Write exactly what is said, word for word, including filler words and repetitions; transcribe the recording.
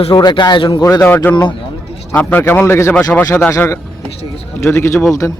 একটা আয়োজন করে দেওয়ার জন্য আপনার কেমন লেগেছে বা সবার সাথে আসার যদি কিছু বলতেন।